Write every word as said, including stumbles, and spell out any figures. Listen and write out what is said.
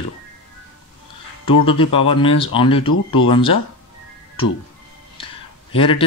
two to the power means only two, two ones are two. Here it is.